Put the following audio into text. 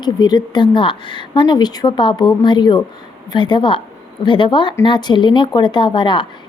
విరుద్ధంగా మన విశ్వబాబు మరియు వెధవ వెధవ నా చెల్లినే కొడతావరా?